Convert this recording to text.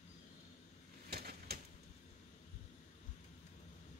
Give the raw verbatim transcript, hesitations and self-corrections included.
(no speech)